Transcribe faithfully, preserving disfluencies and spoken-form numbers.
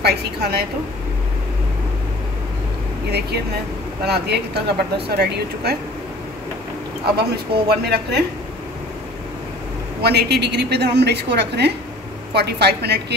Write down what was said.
Spicy खाना है तो। ये देखिए, हमने बना दिया, कितना ज़बरदस्त सा रेडी हो चुका है। अब हम इसको ओवन में रख रहे हैं। एक सौ अस्सी डिग्री पे हम इसको रख रहे हैं पैंतालीस मिनट के।